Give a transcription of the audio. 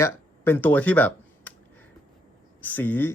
เป็นตัวที่แบบ สี